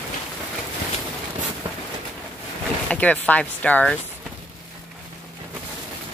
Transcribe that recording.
I give it 5 stars.